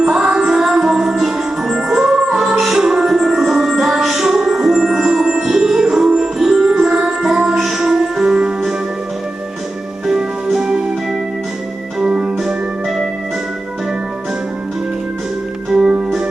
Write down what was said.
По головке куклу Машу, куклу Дашу, куклу Иру и Наташу.